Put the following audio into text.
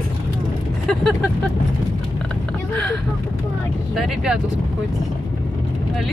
Я хочу покупать. Да, ребята, успокойтесь.